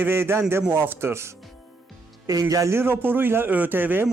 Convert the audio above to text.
ÖTV'den de muaftır. Engelli raporuyla ÖTV.